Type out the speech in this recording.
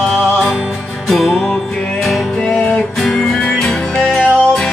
溶けてく夢を。